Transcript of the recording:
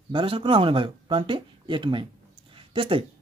Valuation कुनमा हुने भयो? 28मै। त्यस्तै।